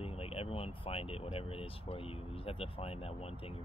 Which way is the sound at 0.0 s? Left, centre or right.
Left.